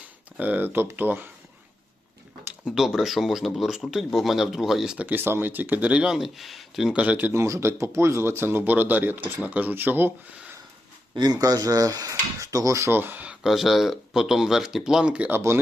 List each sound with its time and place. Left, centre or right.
0.3 s speech: right
2.7 s speech: centre
4.9 s speech: right
6.1 s speech: centre
6.9 s speech: right
7.3 s speech: right
11.3 s speech: right
12.9 s speech: right
13.4 s speech: centre